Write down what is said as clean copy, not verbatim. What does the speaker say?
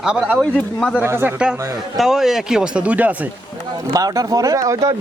আবার ওই যে মাজারের কাছে একটা, তাও একই অবস্থা, দুইটা আছে। 12টার পরে।